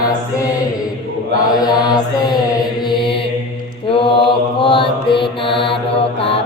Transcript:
Seyhi upāyāsehi dukkhotiṇṇā